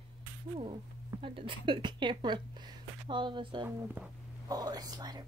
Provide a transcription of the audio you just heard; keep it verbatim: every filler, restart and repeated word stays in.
Ooh, I did the camera all of a sudden. Oh, this spider.